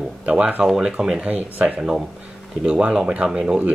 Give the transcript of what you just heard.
แต่ว่าเขา recommend ให้ใส่กับนม หรือว่าลองไปทำเมนูอื่น